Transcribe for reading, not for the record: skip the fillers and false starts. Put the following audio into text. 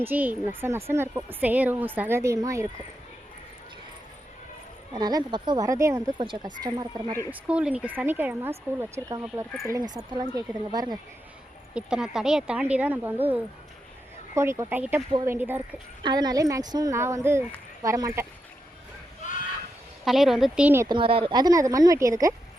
நச நசன்னு இருக்கும், சேரும் சகதியுமாக இருக்கும். அதனால் அந்த பக்கம் வரதே வந்து கொஞ்சம் கஷ்டமாக இருக்கிற மாதிரி. ஸ்கூல் இன்றைக்கி சனிக்கிழமை ஸ்கூல் வச்சுருக்காங்க போல இருக்குது. பிள்ளைங்க சத்தம்லாம் கேட்குதுங்க பாருங்கள். இத்தனை தடையை தாண்டி தான் நம்ம வந்து கோழி கொட்டாய்கிட்ட போக வேண்டியதாக இருக்குது. அதனாலே மேக்ஸிமம் நான் வந்து வரமாட்டேன். தலைவர் வந்து தீனி எடுத்துன்னு வராரு. அது நான் அது மண்வெட்டி எதுக்கு?